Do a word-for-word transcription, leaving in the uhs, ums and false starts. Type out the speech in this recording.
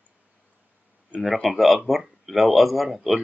ان الرقم ده أكبر، لو أصغر هتقول.